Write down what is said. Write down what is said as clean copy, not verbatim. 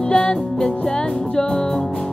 人面前中。